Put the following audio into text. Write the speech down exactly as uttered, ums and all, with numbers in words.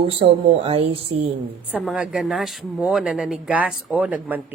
Lusaw mo icing. Sa mga ganache mo na nanigas o nagmantika.